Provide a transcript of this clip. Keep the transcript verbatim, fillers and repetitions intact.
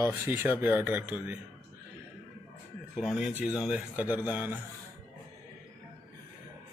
شیشہ پیا ٹریکٹر جی۔ پرانیاں چیزاں دے قدردان۔